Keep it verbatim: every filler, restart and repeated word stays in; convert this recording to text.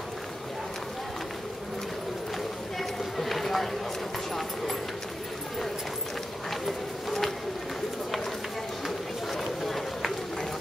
We are in the shop.